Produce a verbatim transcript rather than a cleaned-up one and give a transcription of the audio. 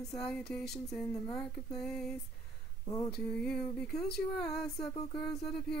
Salutations in the marketplace. Woe to you, because you are as sepulchres that appear.